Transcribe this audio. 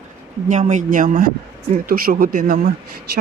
Днями і днями, не то що годинами.